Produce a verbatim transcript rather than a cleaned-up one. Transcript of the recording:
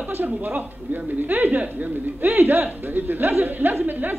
تلتاشر مباراة. وبيعمل إيه؟ إيه ده؟ بيعمل إيه؟ إيه ده؟ بقية لازم لازم لازم.